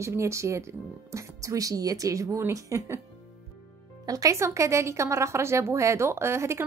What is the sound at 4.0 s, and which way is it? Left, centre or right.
Speech, right.